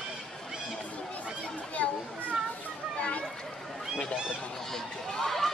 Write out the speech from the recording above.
មិនតែទៅមកវិញ។